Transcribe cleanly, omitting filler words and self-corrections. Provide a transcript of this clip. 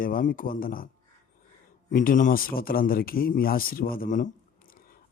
దేవా, మీకు వందనాలు. వింటున్న మా శ్రోతలందరికీ మీ ఆశీర్వాదమును.